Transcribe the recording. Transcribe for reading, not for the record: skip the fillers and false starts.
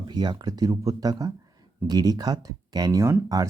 V আকৃতির উপত্যকা, গিরিখাত, canyon আর।